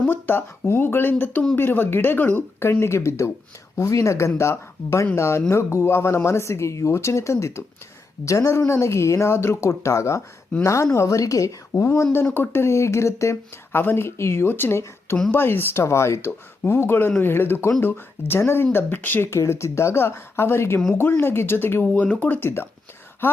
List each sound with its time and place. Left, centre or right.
0.1 s speech: left
19.3 s speech: left
21.8 s speech: left